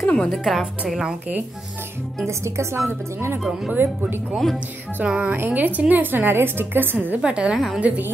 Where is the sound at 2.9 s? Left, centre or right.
Right.